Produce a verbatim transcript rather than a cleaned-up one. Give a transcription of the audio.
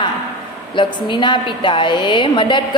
લક્ષ્મીના પિતાએ મદદ.